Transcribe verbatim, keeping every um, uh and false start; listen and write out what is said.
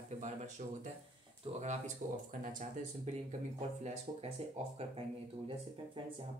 पे बार बार शो होता है। तो अगर आप इसको ऑफ करना चाहते हैं तो simply incoming call flash को कैसे ऑफ कर पाएंगे। तो जैसे फ्रेंड्स यहाँ।